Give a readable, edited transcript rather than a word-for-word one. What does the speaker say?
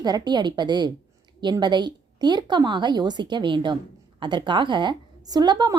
விரட்டி அடிப்பது என்பதை தீர்க்கமாக யோசிக்க வேண்டும். அதற்காக சுலபமாக.